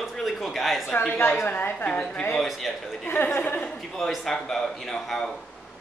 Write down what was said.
Both really cool guys. Like Charlie got you an iPad, right? People always, yeah, Charlie did. People always talk about, you know, how.